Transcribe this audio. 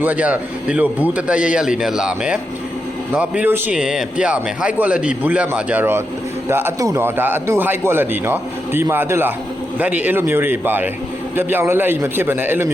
ကကြတော့ဒီလိုဘူးတသက်ရက်ရက်လေးနဲ့လာမယ်နော်ပြီးလို့ရှိရင်ပြမယ် high quality bullet မှာကြတော့ဒါအတုနော်ဒါအတု high quality နော်ဒီမှာတက်လားလက်တွေအဲ့လိုမျိုးတွေပါတယ်ပြပြောင်လက်လက်ကြီးမဖြစ်ဘဲနဲ့အဲ့လို။